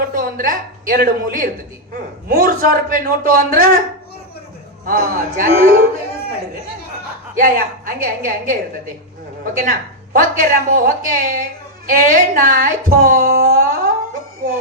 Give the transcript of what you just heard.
Note ಅಂದ್ರ ಎರಡು ಮೂಲಿ ಇರ್ತೈತಿ. 3000 ರೂಪಾಯಿ ನೋಟು ಅಂದ್ರ ಜಾತ್ರೆ ಯೂಸ್ ಮಾಡಿದ್ರಿ. ಯಾ ಯಾ, ಹಂಗೆ ಹಂಗೆ ಹಂಗೆ ಇರ್ತೈತಿ. ಓಕೆನಾ? Okay Rambo, okay. ಏನಾಯ್ತು?